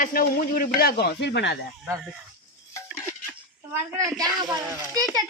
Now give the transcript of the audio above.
உன் மூஞ்சி கூட இப்படிதான் இருக்கும், ஃபீல் பண்ணாத. தேங்காய் பால். டீச்சர்.